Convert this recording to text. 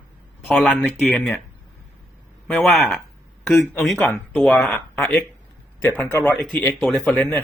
พอรันในเกมเนี่ย ไม่ว่าคือเอางี้ก่อนตัว RX 7900 XTX ตัว reference เนี่ย